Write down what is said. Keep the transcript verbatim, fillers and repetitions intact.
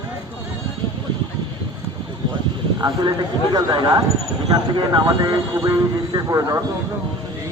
আসলে এটা ক্রিটিক্যাল জায়গা, এখান থেকে নামাতে খুবই রিস্কের প্রয়োজন।